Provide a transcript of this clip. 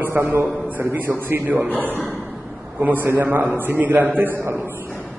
Prestando servicio auxilio a los, ¿cómo se llama?, a los inmigrantes, a los